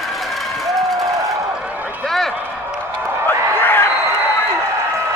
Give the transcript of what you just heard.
Right there.